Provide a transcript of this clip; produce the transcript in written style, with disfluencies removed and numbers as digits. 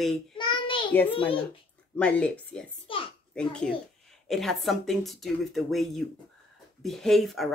Mommy, yes, my love. My lips, yes. Yeah, thank you. It has something to do with the way you behave around.